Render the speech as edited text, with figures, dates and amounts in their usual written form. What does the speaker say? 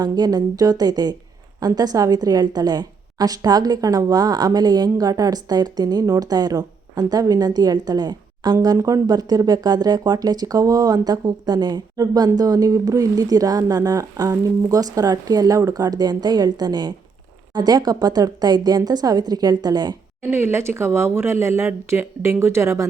ಹಂಗೆ ನಂಜೋತೈತೆ ಅಂತ ಸಾವಿತ್ರಿ ಹೇಳ್ತಾಳೆ. ಅಷ್ಟಾಗಲಿ ಕಣವ್ವ, ಆಮೇಲೆ ಹೆಂಗೆ ಆಟ ಆಡಿಸ್ತಾ ಇರ್ತೀನಿ ನೋಡ್ತಾ ಇರು ಅಂತ ವಿನಂತಿ ಹೇಳ್ತಾಳೆ. ಹಂಗನ್ಕೊಂಡು ಬರ್ತಿರ್ಬೇಕಾದ್ರೆ ಕ್ವಾಟ್ಲೆ ಚಿಕ್ಕವ್ವೋ ಅಂತ ಕೂಗ್ತಾನೆ. ಹೊರ್ಗ್ ಬಂದು ನೀವಿಬ್ಬರು ಇಲ್ಲಿದ್ದೀರಾ, ನಾನು ನಿಮಗೋಸ್ಕರ ಅಟ್ಟಿ ಎಲ್ಲ ಹುಡ್ಕಾಡ್ದೆ ಅಂತ ಹೇಳ್ತಾನೆ. ಅದ್ಯಾಕಪ್ಪ ತಡ್ಕ್ತಾ ಇದ್ದೆ ಅಂತ ಸಾವಿತ್ರಿ ಕೇಳ್ತಾಳೆ. ಏನೂ ಇಲ್ಲ ಚಿಕ್ಕವ್ವ, ಊರಲ್ಲೆಲ್ಲ ಡೆಂಗು ಜ್ವರ ಬಂದ.